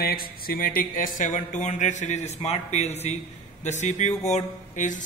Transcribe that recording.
Next, Simatic S7 200 series smart PLC. The CPU code is